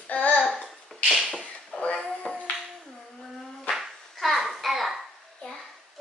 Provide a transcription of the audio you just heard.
Come, Ella. Yeah.